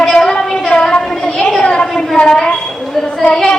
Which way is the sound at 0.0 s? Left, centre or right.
Centre.